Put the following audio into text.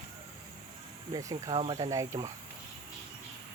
બેસીને ખાવા માટે નાઇટમાં.